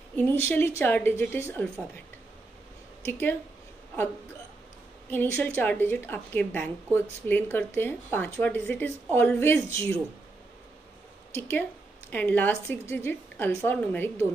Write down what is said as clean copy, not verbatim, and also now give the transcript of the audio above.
Initially 4 digit is alphabet, ठीक है। Initial 4 digit आपके बैंक को एक्सप्लेन करते हैं, पांचवा digit is always 0, ठीक है, and last 6 digit alpha और न्यूमेरिक दोनों।